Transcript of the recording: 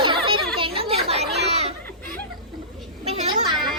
ใส่น้ำแข็งน้ำเดือบาทเนี่ย ไปหาปลา